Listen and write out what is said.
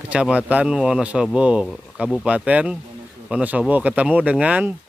Kecamatan Wonosobo, Kabupaten Wonosobo, ketemu dengan